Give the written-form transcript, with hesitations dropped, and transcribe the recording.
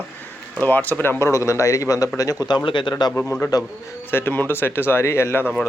നമ്മൾ WhatsApp number കൊടുക്കുന്നുണ്ട്. അതിലേക്ക് ബന്ധപ്പെട്ട് കഴിഞ്ഞാൽ കുത്താമ്പുള്ളി കൈത്തറി ഡബിൾ മുണ്ട്, സെറ്റ് മുണ്ട്, സെറ്റ് സാരി എല്ലാം നമ്മുടെ.